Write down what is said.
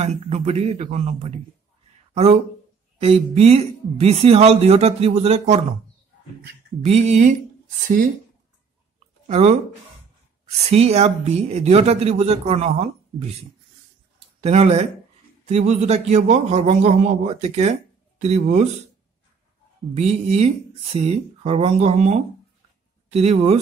90 degree, এইটো কোণ 90 degree. আৰু এই BC হ'ল দুয়োটা ত্ৰিভুজৰে কৰ্ণ। BEC আৰু CFB এই দুয়োটা ত্ৰিভুজৰ কৰ্ণ হ'ল BC। তেনেহ'লে ত্ৰিভুজ দুটা কি হ'ব? সৰ্বাংগসম হ'ব। গতিকে ত্ৰিভুজ BEC সৰ্বাংগসম ত্ৰিভুজ।